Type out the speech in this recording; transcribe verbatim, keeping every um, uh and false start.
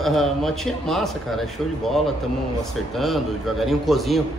A motinha é massa, cara, é show de bola, estamos acertando devagarinho, um cozinho.